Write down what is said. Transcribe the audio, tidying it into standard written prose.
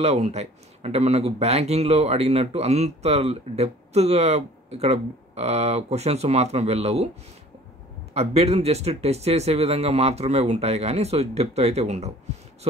ఉంటాయి. అంటే మనకు బ్యాంకింగ్లో అడిగినట్టు అంత డెప్త్గా ఇక్కడ క్వశ్చన్స్ మాత్రం వెళ్ళవు. అభ్యర్థిని జస్ట్ టెస్ట్ చేసే విధంగా మాత్రమే ఉంటాయి కానీ సో డెప్త్ అయితే ఉండవు. సో.